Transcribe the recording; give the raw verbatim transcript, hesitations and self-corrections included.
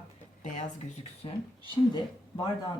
Beyaz gözüksün. Şimdi bardağın